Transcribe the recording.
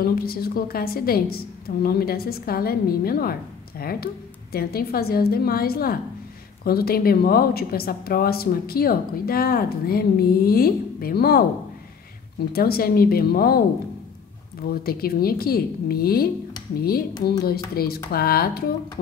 Eu não preciso colocar acidentes. Então, o nome dessa escala é Mi menor, certo? Tentem fazer as demais lá. Quando tem bemol, tipo essa próxima aqui, ó, cuidado, né? Mi bemol. Então, se é Mi bemol, vou ter que vir aqui. Mi, Mi, 1, 2, 3, 4.